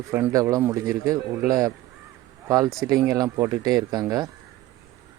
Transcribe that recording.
ஃப்ரண்டில் எவ்வளோ முடிஞ்சிருக்கு. உள்ளே பால் சீலிங் எல்லாம் போட்டுக்கிட்டே இருக்காங்க.